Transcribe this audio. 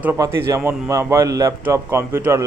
যন্ত্রপাতি যেমন mobile, laptop, computer.